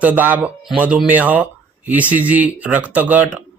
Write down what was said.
रक्तदाब, मधुमेह, ECG, रक्तगट.